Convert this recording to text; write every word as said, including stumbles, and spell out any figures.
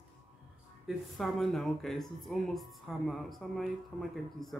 It's summer now, guys. It's almost summer. Summer e thoma ka December.